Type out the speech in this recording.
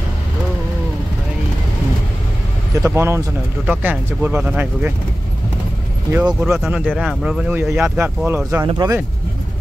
त्यो त बनाउनु छ नि, टक्कै हामी चाहिँ गोरुबथान आइपुग्यो। यो गोरुबथानमा धेरै हाम्रो पनि उयो यादगार पलहरू छ होइन प्रवीण?